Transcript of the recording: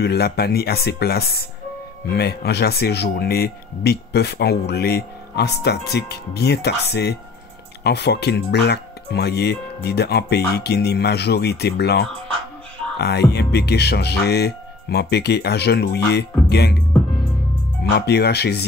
La pa ni asé plas, mé an ja séjouné, big puff anwoulé, an statik byen tasé, an fucking black man yé, didan an péyi ki ni majorité blan. Ayen pé ké chanjé, man pé ké ajenouyé, gang. Man pé raché.